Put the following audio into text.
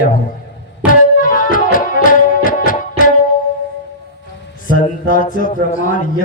आहोत. संताचं प्रमाण.